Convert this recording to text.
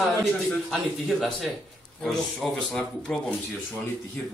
I need to hear this, eh? Because obviously I've got problems here, so I need to hear.